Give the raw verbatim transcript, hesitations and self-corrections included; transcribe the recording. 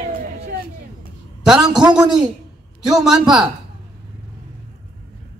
Tarang khonguni tyo manpa.